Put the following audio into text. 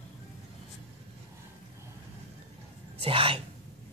Say hi.